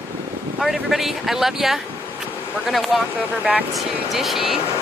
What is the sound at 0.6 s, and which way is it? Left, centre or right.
Speech, centre.